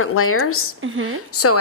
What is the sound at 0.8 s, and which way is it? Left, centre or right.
Speech, right.